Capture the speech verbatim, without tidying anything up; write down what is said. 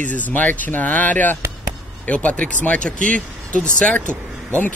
Smart na área. Eu, Patrick Smart aqui, tudo certo? Vamos que